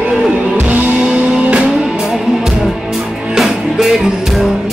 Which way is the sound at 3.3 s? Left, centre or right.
Centre.